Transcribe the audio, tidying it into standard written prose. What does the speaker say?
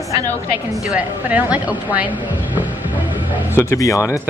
Unoaked, I can do it, but I don't like oaked wine. So to be honest,